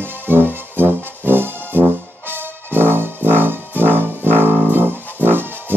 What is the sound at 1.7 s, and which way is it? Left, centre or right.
Brass instrument, right.